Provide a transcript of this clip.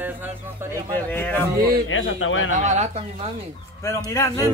Sí, esa está buena. Está barata, mi mami. Pero mira, no es